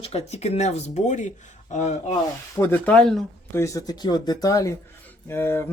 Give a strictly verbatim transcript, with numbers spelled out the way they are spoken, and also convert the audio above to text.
Тільки не в зборі, а, а подетально. Тобто отакі от деталі. Е,